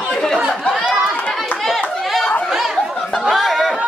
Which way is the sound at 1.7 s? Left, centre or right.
Centre.